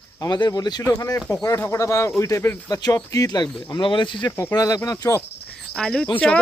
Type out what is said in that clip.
আমাদের বলেছিল ওখানে পকোড়া ঠকোড়া বা ওই টাইপের বা চপ কি লাগবে, আমরা বলেছি যে পকোড়া লাগবে না, চপ। আলুর চপ।